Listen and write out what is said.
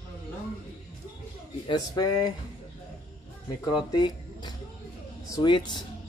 ISP, Mikrotik, switch.